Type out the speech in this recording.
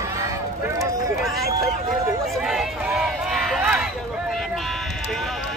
Ai thấy.